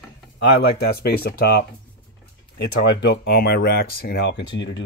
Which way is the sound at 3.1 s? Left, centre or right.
Left.